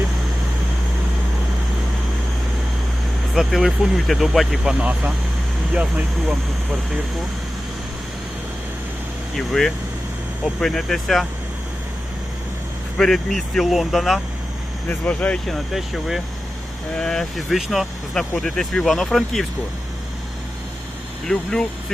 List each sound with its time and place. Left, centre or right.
3.3 s speech: centre
9.3 s speech: centre
13.0 s speech: centre
14.8 s speech: centre
15.4 s speech: centre
16.9 s speech: centre
21.2 s speech: centre